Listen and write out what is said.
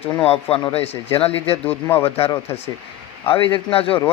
ચૂનો આપવાનો રહેશે, જેના લીધે દૂધમાં વધારો થશે. આવી જ રીતના જો રોજ.